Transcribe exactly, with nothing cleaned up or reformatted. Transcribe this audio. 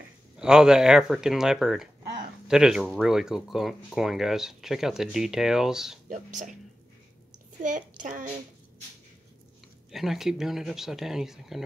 Oh, the African leopard. Oh. That is a really cool coin, guys. Check out the details. Yep, sorry. Flip time. And I keep doing it upside down. You think I know?